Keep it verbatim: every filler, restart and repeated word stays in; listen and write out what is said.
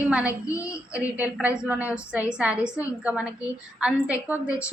మనకి రీటైల్ ప్రైస్లోనే వస్తాయి శారీస్. ఇంకా మనకి అంత ఎక్కువ తెచ్చి.